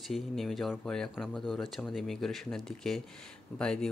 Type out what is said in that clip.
নেমে যাওয়ার পরে এখন আমরা দৌড়াচ্ছি আমাদের ইমিগ্রেশনের দিকে। By the.